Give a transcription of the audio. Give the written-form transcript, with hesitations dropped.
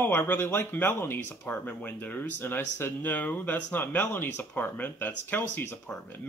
Oh, I really like Melanie's apartment windows. And I said, no, that's not Melanie's apartment. That's Kelsey's apartment.